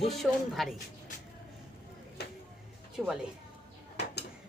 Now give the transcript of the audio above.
ভীষণ ভারী, কি বলে।